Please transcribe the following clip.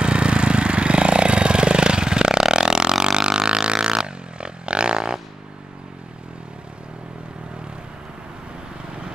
(no speech)